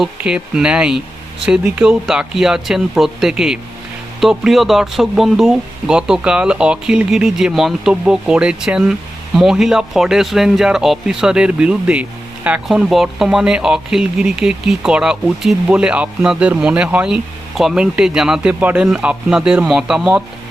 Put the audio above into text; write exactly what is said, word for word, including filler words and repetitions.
পদক্ষেপ নেয় সেদিকেও তাকিয়ে আছেন প্রত্যেকে। তো প্রিয় দর্শক বন্ধু, গতকাল অখিল গিরি যে মন্তব্য করেছেন মহিলা ফরেস্ট রেঞ্জার অফিসারের বিরুদ্ধে, এখন বর্তমানে অখিল গিরিকে কি করা উচিত বলে আপনাদের মনে হয়? কমেন্টে জানাতে পারেন আপনাদের মতামত।